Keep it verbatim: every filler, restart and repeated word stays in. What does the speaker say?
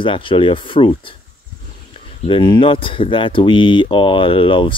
Is actually a fruit. The nut that we all love.